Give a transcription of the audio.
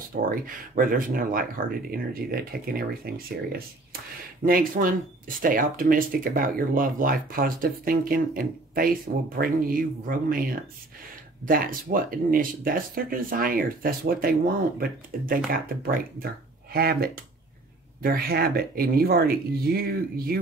Story where there's no lighthearted energy. They're taking everything serious. Next one, stay optimistic about your love life. Positive thinking and faith will bring you romance. That's their desires. That's what they want, but they got to break their habit. Their habit. And you've already, you